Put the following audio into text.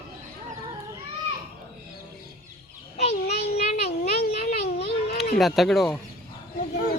એટલે તગડો.